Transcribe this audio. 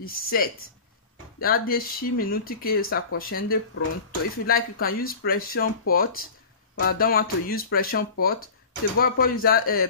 It's set. Da 10 minuti che sta cuocendo è pronto. If you like, you can use pressure pot, but I don't want to use pressure pot. Se vuoi puoi usare.